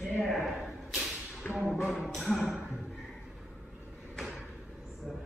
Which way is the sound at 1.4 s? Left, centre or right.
Left.